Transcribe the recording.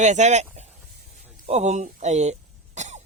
ใส่ไป โอ้ผมไอ